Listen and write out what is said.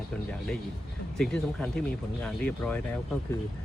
ชนอยากได้ยิน สิ่งที่สำคัญที่มีผลงานเรียบร้อยแล้วก็คือ